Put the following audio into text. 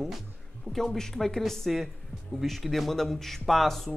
Porque é um bicho que vai crescer, um bicho que demanda muito espaço.